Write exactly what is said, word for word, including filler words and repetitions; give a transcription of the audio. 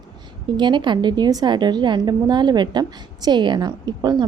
ഇങ്ങനെ കണ്ടിന്യൂസ് ആയിട്ടൊരു രണ്ട് മൂന്നാല് വട്ടം ചെയ്യണം. ഇപ്പോൾ.